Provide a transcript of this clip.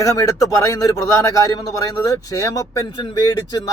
അദ്ദേഹം എടുത്ത് പറയുന്ന ഒരു പ്രധാന കാര്യമെന്ന് പറയുന്നത്, ക്ഷേമ പെൻഷൻ മേടിച്ച്